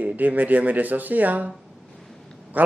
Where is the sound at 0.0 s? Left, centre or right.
Right.